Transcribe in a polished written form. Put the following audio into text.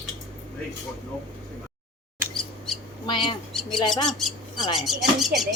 เฮ้ยกดนกใช่ไหม ทำไมอ่ะ มีอะไรบ้าง อะไร อีกอันนึงเขียนได้